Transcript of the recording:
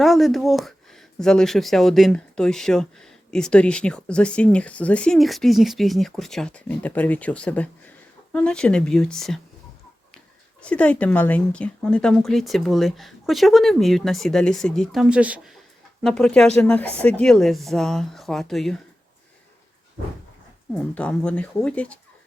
Двох, залишився один той, що із торішніх, з осінніх, з пізніх курчат. Він тепер відчув себе. Ну, наче не б'ються. Сідайте, маленькі, вони там у клітці були. Хоча вони вміють на сідалі сидіти, там же ж на протяжинах сиділи за хатою. Вон там вони ходять.